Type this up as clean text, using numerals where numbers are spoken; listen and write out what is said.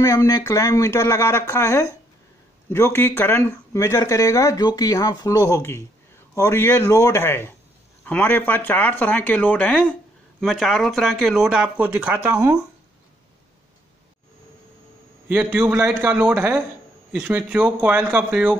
में हमने clamp metre लगा रखा है जो कि करंट मेजर करेगा, जो कि यहाँ फ्लो होगी। और ये लोड है, हमारे पास चार तरह के लोड हैं। मैं चारों तरह के लोड आपको दिखाता हूँ। ये ट्यूबलाइट का लोड है, इसमें चोक कॉइल का प्रयोग।